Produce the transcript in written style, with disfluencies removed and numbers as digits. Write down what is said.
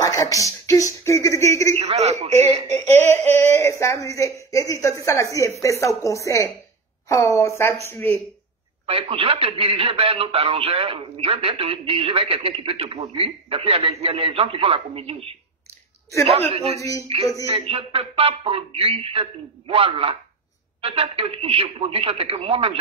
Ça amusé. J'ai dit, ça là, si j'ai fait ça au concert, oh, ça a tué. Bah, écoute, je vais te diriger vers un autre arrangeur. Je vais te diriger vers quelqu'un qui peut te produire. Parce qu'il y a des gens qui font la comédie aussi. Tu ne peux pas me produire. Je ne peux pas produire cette voix-là. Peut-être que si je produis ça, c'est que moi-même,